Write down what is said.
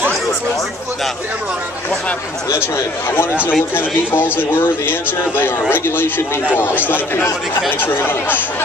No. What happens? That's right. I wanted to know what kind of meatballs they were. The answer, they are regulation meatballs. Thank you. Thanks very much.